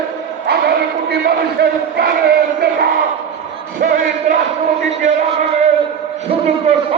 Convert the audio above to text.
18 কোটি মানুষের প্রাণের নেতা শহীদ রাষ্ট্রপতি জিয়াউর রহমানের সুযোগ্য।